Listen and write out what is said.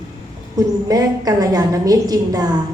คุณแม่กัลยาณมิตรจินดา